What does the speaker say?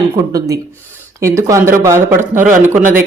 అనుకుంటుంది. ఎందుకు అందరూ బాధపడుతున్నారు అనుకున్నదే.